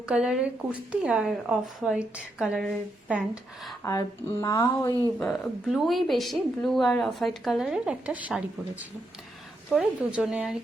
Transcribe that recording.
কালারের কুর্তি আর off white কালারের pant. আর মা ওই ব্লুই বেশি, blue R off white কালারের একটা শাড়ি পরেছিল। পরে দুজনে আর।